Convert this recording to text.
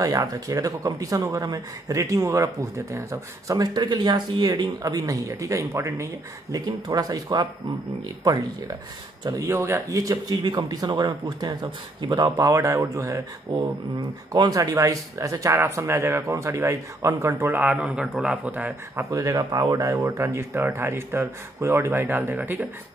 याद रखिएगा। देखो कंपटीशन वगैरह में रेटिंग वगैरह पूछ देते हैं सब, सेमेस्टर के लिहाज से ये हेडिंग अभी नहीं है, ठीक है, इंपॉर्टेंट नहीं है, लेकिन थोड़ा सा इसको आप पढ़ लीजिएगा। चलो ये हो गया। ये सब चीज़ भी कंपटीशन वगैरह में पूछते हैं सब कि बताओ पावर डायोड जो है वो कौन सा डिवाइस, ऐसे चार ऑप्शन में आ जाएगा, कौन सा device uncontrol on uncontrol off होता है, आपको दे देगा power diode, transistor, thyristor, कोई और डिवाइस डाल देगा, ठीक है।